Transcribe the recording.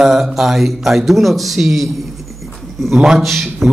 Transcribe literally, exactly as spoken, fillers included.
Uh, I, I do not see much.